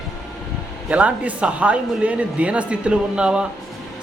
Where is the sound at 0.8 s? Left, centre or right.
Centre.